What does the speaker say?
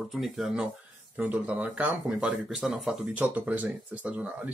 Infortuni che hanno tenuto lontano dal campo. Mi pare che quest'anno ha fatto 18 presenze stagionali.